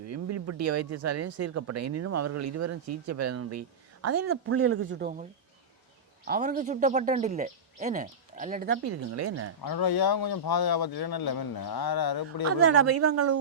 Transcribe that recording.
எம்பிலிப்பிட்டிய வைத்தியசாலையில் சேர்க்கப்பட்ட. எனினும் அவர்கள் இருவரும் சிகிச்சை பலனின்றி. அதே இந்த பிள்ளைகளுக்கு சுட்டவங்க அவனுக்கு சுட்டப்பட்டண்டு இல்லை என்ன அல்லாட்டி தப்பி இருக்குங்களே என்ன? அனுர ஐயா கொஞ்சம் பாதுகாப்பாக நல்ல என்ன யார் யார் எப்படி? அதான்டா இவங்க.